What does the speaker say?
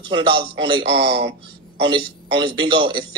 $20 on this bingo and.